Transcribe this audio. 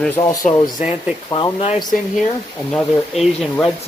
There's also Xanthic clown knives in here, another Asian red